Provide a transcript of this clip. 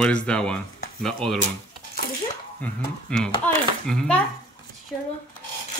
What is that one? The other one. This one? Mm-hmm. No. Oh yeah. Mm-hmm. That. Sure.